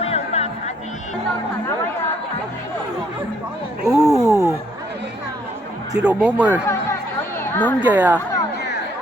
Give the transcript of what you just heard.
오, 뒤로 몸을 넘겨야.